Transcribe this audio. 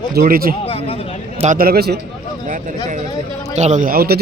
जोडीचे दाताला कसे? चार. अहो.